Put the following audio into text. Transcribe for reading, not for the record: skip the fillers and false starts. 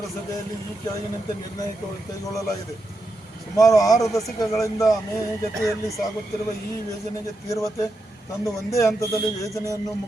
ಸಭೆಯಲ್ಲಿ ಈ ಕೆಳಗಿನಂತೆ ನಿರ್ಣಯ ಕೈಗೊಳ್ಳಲಾಗಿದೆ. ಸುಮಾರು 6 ದಶಕಗಳಿಂದ ಅಮೇಗತಿಯಲ್ಲಿ ಸಾಗುತ್ತಿರುವ ಈ ಯೋಜನೆಗೆ ತೀವ್ರತೆ ತಂದು ಒಂದೇ ಹಂತದಲ್ಲಿ ಯೋಜನೆಯನ್ನು.